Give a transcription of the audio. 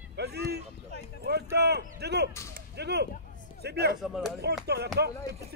Vas-y, prends le temps. Diego, Diego, c'est bien. Prends le temps, d'accord?